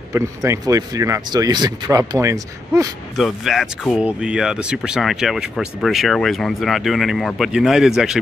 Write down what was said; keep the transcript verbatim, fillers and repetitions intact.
But thankfully, if you're not still using prop planes, woof. Though that's cool, the uh, the supersonic jet, which of course the British Airways ones, they're not doing anymore. But United's actually